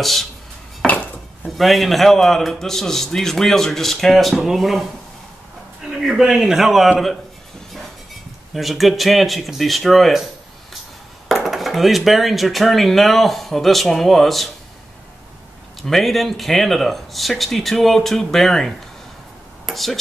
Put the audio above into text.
You're banging the hell out of it. These wheels are just cast aluminum. And if you're banging the hell out of it, there's a good chance you could destroy it. Now these bearings are turning now. Well, this one was. Made in Canada, 6202 bearing.